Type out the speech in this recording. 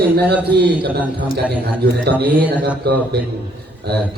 หนึ่งนะครับที่กำลังทำการแข่งขันอยู่ในตอนนี้นะครับ ก็เป็น